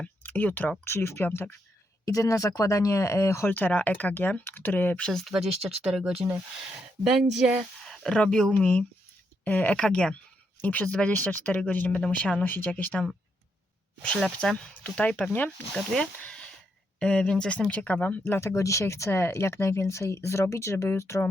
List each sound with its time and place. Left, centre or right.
0.2 s speech: left
0.9 s speech: left
2.0 s speech: left
3.5 s speech: left
4.9 s speech: centre
5.2 s speech: centre
5.8 s speech: centre
7.9 s a sound: centre
8.2 s speech: centre
9.4 s speech: left
9.7 s speech: centre
10.6 s speech: left
14.0 s speech: centre
18.3 s speech: left